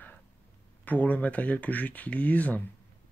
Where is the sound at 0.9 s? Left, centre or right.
Left.